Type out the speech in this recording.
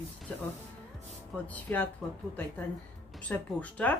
Widzicie, o, pod światło tutaj ten przepuszcza.